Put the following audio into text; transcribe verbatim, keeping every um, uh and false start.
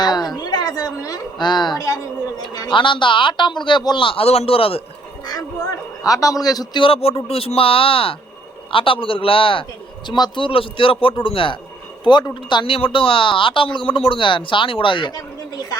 வீடு அலசணும்னு ஆ. ஓடியாந்து. ஆனால் அந்த ஆட்டாம்புழுக்கையை போடலாம், அது வண்டு வராது. நான் போடுவேன். ஆட்டாம்புழுக்கையை சுற்றி வர போட்டு விட்டு, சும்மா ஆட்டாம்புழுக்கை இருக்குல்ல, சும்மா தூரில் சுற்றி வர போட்டு விடுங்க. போட்டு விட்டுட்டு தண்ணியை மட்டும் ஆட்டாம்புழுக்கை மட்டும் போடுங்க, சாணி போடாதீங்க. இந்த.